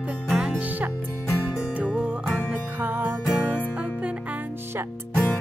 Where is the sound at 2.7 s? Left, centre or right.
Right.